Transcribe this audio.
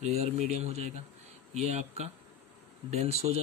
Rare medium हो जाएगा, ये आपका डेंस हो जाएगा।